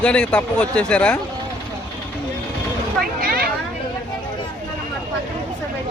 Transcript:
కానీ తప్పక వచ్చేసారా?